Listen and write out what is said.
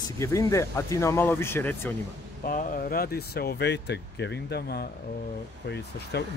Gevinde, a ti nam malo više reci o njima. Pa radi se o Vejtek gevindama koji se